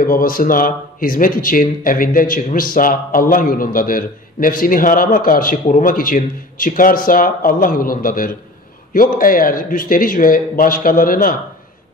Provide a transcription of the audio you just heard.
Babasına hizmet için evinden çıkmışsa Allah yolundadır. Nefsini harama karşı korumak için çıkarsa Allah yolundadır. Yok eğer gösteriş ve başkalarına